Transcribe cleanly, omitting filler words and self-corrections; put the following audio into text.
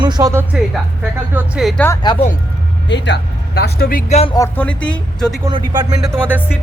অনুষদ হচ্ছে এটা, ফ্যাকাল্টি হচ্ছে এটা, এবং এইটা রাষ্ট্রবিজ্ঞান, অর্থনীতি। যদি কোনো ডিপার্টমেন্টে তোমাদের সিট